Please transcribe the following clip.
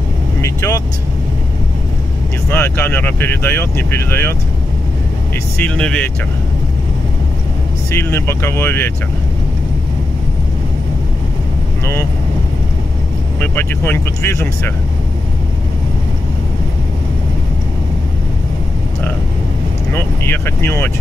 Метет. Не знаю, камера передает, не передает. И сильный ветер. Сильный боковой ветер. Ну, мы потихоньку движемся. Да. Но ехать не очень.